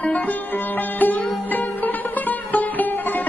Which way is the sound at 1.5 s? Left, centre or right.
Left.